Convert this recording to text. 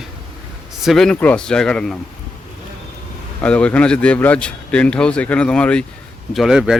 Seven cross জায়গাটার নাম। আর দেখো এখানে আছে দেবরাজ টেন্ট হাউস। এখানে তোমার ওই জলের।